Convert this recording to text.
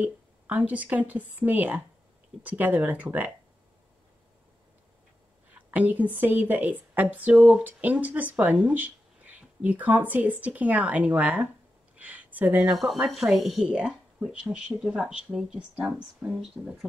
I'm just going to smear it together a little bit. And you can see that it's absorbed into the sponge. You can't see it sticking out anywhere. So then I've got my plate here, which I should have actually just damp sponged a little.